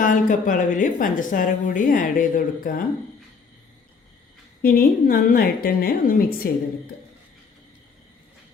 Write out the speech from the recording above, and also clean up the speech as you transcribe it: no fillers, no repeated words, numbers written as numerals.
1/4 cup അളവിൽ പഞ്ചസാര കൂടി ആഡ് ചെയ്ത് കൊടുക്കുക. ഇനി നന്നായിട്ട് തന്നെ ഒന്ന് മിക്സ് ചെയ്തെടുക്കുക.